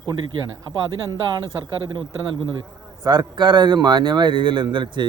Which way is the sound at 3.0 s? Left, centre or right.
Right.